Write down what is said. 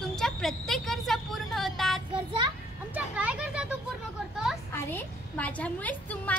तुमच्या प्रत्येक गरजा पूर्ण होतात. गरजा? आमच्या काय गरजा तू पूर्ण करतोस? अरे, माझ्यामुळेच तुम्हाला.